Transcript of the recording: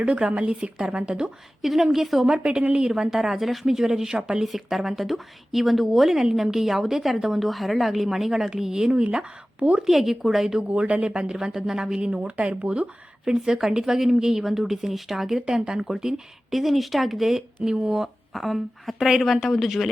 2 ಗ್ರಾಮಲ್ಲಿ ಸಿಗ್ತಾ ಇರುವಂಥದ್ದು. ಇದು ನಮಗೆ ಸೋಮವಾರಪೇಟೆನಲ್ಲಿ ಇರುವಂಥ ರಾಜಲಕ್ಷ್ಮಿ ಜ್ಯುವೆಲರಿ ಶಾಪಲ್ಲಿ ಸಿಗ್ತಾ ಇರುವಂಥದ್ದು. ಈ ಒಂದು ಓಲೆನಲ್ಲಿ ನಮಗೆ ಯಾವುದೇ ಥರದ ಒಂದು ಹರಳಾಗಲಿ, ಮಣಿಗಳಾಗಲಿ ಏನೂ ಇಲ್ಲ. ಪೂರ್ತಿಯಾಗಿ ಕೂಡ ಇದು ಗೋಲ್ಡಲ್ಲೇ ಬಂದಿರುವಂಥದ್ದನ್ನ ನಾವಿಲ್ಲಿ ನೋಡ್ತಾ ಇರ್ಬೋದು. ಫ್ರೆಂಡ್ಸ್, ಖಂಡಿತವಾಗಿಯೂ ನಿಮಗೆ ಈ ಒಂದು ಡಿಸೈನ್ ಇಷ್ಟ ಆಗಿರುತ್ತೆ ಅಂತ ಅನ್ಕೊಳ್ತೀನಿ. ಡಿಸೈನ್ ಇಷ್ಟ ಆಗಿದೆ, ನೀವು ಹತ್ತಿರ ಇರುವಂಥ ಒಂದು ಜ್ಯುವೆಲರಿ.